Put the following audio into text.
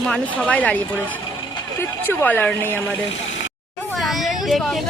মানুষ সবাই দাঁড়িয়ে পড়েছে, কিচ্ছু বলার নেই আমাদের। দেখতে।